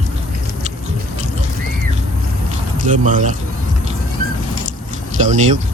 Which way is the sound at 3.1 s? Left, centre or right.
Right.